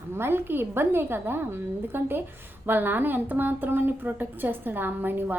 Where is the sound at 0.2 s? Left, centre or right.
Right.